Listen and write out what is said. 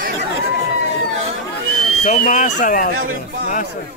Sou massa, vosaltres, massa.